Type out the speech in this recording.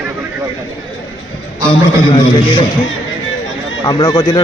আমরা কজন দলের আমরা কজনের।